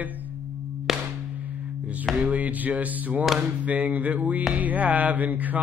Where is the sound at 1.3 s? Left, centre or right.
Right.